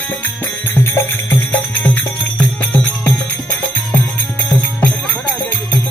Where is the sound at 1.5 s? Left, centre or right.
Centre.